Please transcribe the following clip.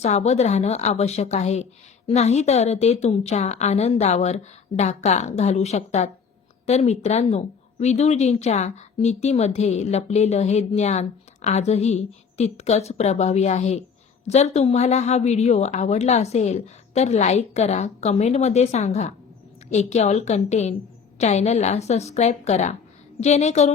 सावध राहणं आवश्यक आहे, नाहीतर ते तुमच्या आनंदावर डाका घालू शकतात. तर मित्रांनो, विदुरजींच्या नीतीमध्ये लपलेलं हे ज्ञान आजही तितकंच प्रभावी आहे. जर तुम्हाला हा व्हिडिओ आवडला असेल तर लाईक करा, कमेंटमध्ये सांगा. एके ऑल कंटेंट चॅनलला सबस्क्राईब करा, जेणेकरून.